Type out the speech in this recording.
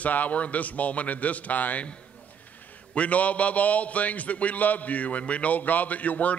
Hour and this moment and this time. We know above all things that we love you, and we know, God, that your word